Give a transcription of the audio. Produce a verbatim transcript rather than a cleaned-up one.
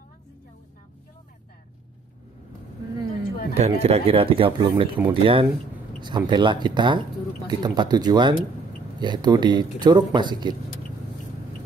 Dan kira-kira tiga puluh menit kemudian sampailah kita di tempat tujuan, yaitu di Curug Masigit.